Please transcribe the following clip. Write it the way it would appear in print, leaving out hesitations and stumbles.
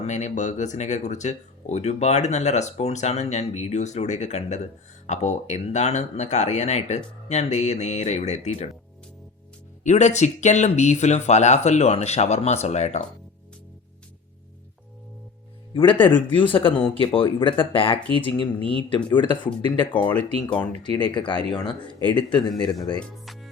ഷവർമേനെ ബർഗേഴ്സിനൊക്കെ കുറിച്ച് ഒരുപാട് നല്ല റെസ്പോൺസാണ് ഞാൻ വീഡിയോസിലൂടെയൊക്കെ കണ്ടത്. അപ്പോൾ എന്താണ് എന്നൊക്കെ അറിയാനായിട്ട് ഞാൻ ദേ നേരെ ഇവിടെ എത്തിയിട്ടുണ്ട്. ഇവിടെ ചിക്കനിലും ബീഫിലും ഫലാഫലിലുമാണ് ഷവർമാസ് ഉള്ളത് കേട്ടോ. ഇവിടുത്തെ റിവ്യൂസൊക്കെ നോക്കിയപ്പോൾ ഇവിടുത്തെ പാക്കേജിങ്ങും നീറ്റും ഇവിടുത്തെ ഫുഡിന്റെ ക്വാളിറ്റിയും ക്വാണ്ടിറ്റിയുടെയൊക്കെ കാര്യമാണ് എടുത്ത് നിന്നിരുന്നത്.